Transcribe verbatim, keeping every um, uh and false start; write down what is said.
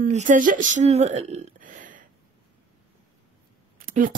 نلتجئش.